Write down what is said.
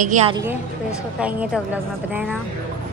Maggi आ रही है, फिर इसको खाएंगे तो व्लॉग में बताए ना।